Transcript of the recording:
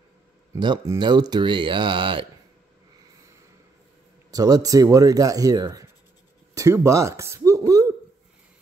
Nope, no 3. All right. So let's see, what do we got here? $2. Woot woot.